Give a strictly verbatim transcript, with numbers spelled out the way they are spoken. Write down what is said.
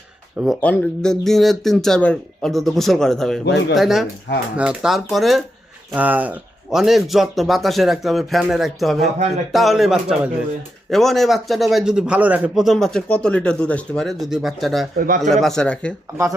On- দিনে তিন চারবার অন্তত গোসল করাতে হবে ভাই, তাই না? হ্যাঁ। হ্যাঁ, তারপরে আহ, অনেক যত্ন, বাতাসে রাখতে হবে, ফ্যানে রাখতে হবে, হ্যাঁ, ফ্যান রাখতে হবে, তাহলে বাচ্চা বাঁচবে। এবং এই বাচ্চাটা ভাই যদি ভালো রাখে, প্রথম বাচ্চা কত লিটার দুধ আসতে পারে যদি বাচ্চাটা ওই বাচ্চাটা- আল্লাহ বাচ্চা রাখে? বাচ্চা।